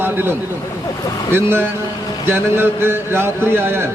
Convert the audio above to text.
വാർഡിലും ഇന്ന് ജനങ്ങൾക്ക് രാത്രിയായാൽ.